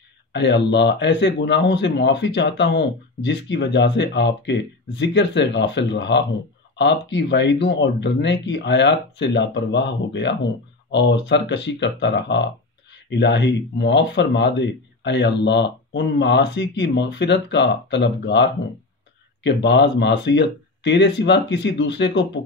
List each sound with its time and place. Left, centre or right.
0.3 s speech: left